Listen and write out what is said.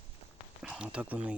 Отак воно.